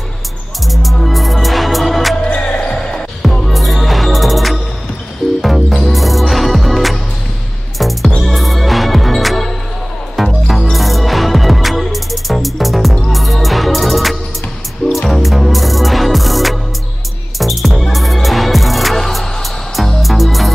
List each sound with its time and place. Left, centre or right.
1.0 s music: centre
2.1 s basketball bounce: left
3.4 s music: centre